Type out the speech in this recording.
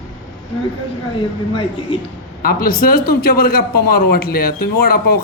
तुम्ही कसं काय एवढी माहिती घेतली? आपलं सहज तुमच्याबरोबर गप्पा मारू वाटल्या. तुम्ही वडापाव.